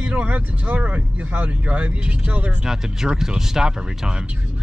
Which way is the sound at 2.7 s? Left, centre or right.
Centre.